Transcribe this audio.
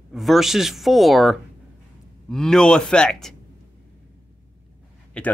Versus 4, no effect. It does.